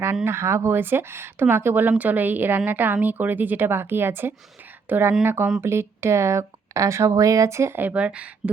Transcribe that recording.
রান্না হাফ হয়েছে, তো মাকে বললাম চলো এই রান্নাটা আমি করে দিই যেটা বাকি আছে। তো রান্না কমপ্লিট সব হয়ে গেছে। এবার।